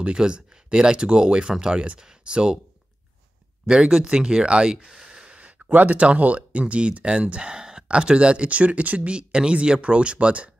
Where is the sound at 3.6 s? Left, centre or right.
Centre.